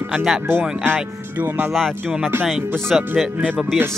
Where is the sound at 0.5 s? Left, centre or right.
Right.